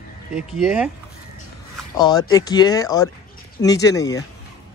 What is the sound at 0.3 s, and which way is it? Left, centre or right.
Speech, centre.